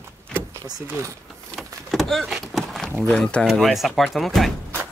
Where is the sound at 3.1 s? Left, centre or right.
Centre.